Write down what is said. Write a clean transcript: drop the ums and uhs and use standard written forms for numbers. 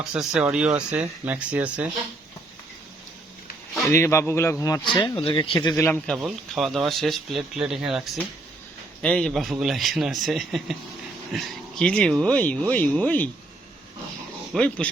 আছে, অরিও আছে, ম্যাক্সি আছে। এদিকে বাবুগুলা ঘুমাচ্ছে, ওদেরকে খেতে দিলাম কেবল, খাওয়া দাওয়া শেষ, প্লেট প্লেট এখানে রাখছি। এই যে বাবুগুলা এখানে আছে। কি যে ওই ওই ওই ওই।